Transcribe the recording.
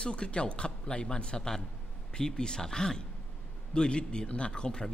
ຊູຄຣິດເຈົ້າຂັບໄລ່ມານຊາຕານ ຜີປີສາດຮ້າຍ ດ້ວຍລິດເດດອຳນາດຂອງພະ